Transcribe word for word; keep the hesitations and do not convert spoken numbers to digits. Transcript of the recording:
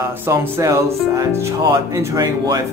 Uh, song sales and chart entering with.